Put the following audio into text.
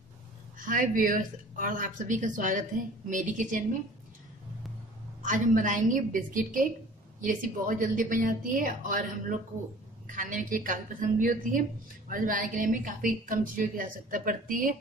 हाय viewers, और आप सभी का स्वागत है मेरी किचन में। आज हम बनाएंगे बिस्किट केक। ये रेसिपी बहुत जल्दी बन जाती है और हम लोग को खाने में केक काफ़ी पसंद भी होती है और इसे बनाने के लिए हमें काफ़ी कम चीज़ों की आवश्यकता पड़ती है।